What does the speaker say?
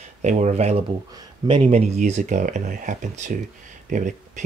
They were available many, many years ago, and I happened to be able to pick